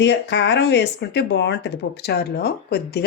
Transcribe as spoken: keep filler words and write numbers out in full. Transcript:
కారం వేసుకుంటే బాగుంటుంది పప్పుచారులో కొద్దిగా.